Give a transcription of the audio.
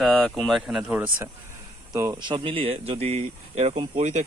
কুমড়া এখানে ধরেছে। তো সব মিলিয়ে যদি এরকম পরিত্যক্ত।